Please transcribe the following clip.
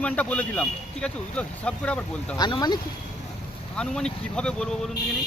পরিমাণটা বলে দিলাম, ঠিক আছে, ওইগুলো হিসাব করে আবার বলতে হবে। আনুমানিক? আনুমানিক কীভাবে বলবো বলুন তিনি?